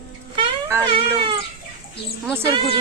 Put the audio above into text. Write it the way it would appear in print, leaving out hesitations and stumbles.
আর হলো মোষের গুঁড়ি।